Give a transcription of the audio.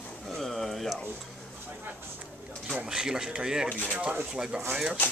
Ja, ook. Het is wel een grillige carrière die hij heeft. Opgeleid bij Ajax.